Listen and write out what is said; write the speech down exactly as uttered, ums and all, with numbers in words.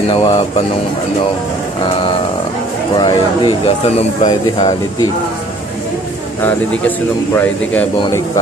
Ginawa pa nung ano, ah, Friday. Kaso nung Friday, holiday. Holiday kasi nung Friday, kaya bumalik.